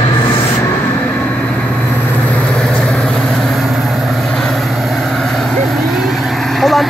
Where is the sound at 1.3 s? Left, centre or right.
Centre.